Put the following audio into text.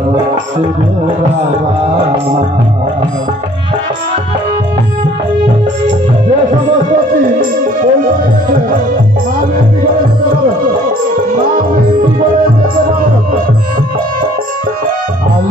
যে সমস্ত টিম পৌঁছে গেছে, নাম এন্ট্রি করে যেতে পারো, নাম এন্ট্রি করে যেতে পারো।